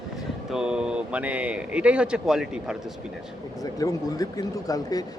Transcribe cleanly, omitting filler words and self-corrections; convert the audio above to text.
তো মানে এটাই হচ্ছে কোয়ালিটি ভারতীয় স্পিনের। এক্স্যাক্টলি। এবং কুলদীপ কিন্তু কালকে